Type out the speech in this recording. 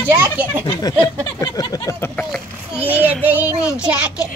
Jacket. Yeah, they in your jacket.